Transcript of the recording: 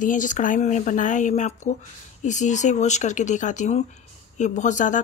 दिए। जिस कढ़ाई में मैंने बनाया ये मैं आपको इसी से वॉश करके दिखाती हूँ। ये बहुत ज़्यादा।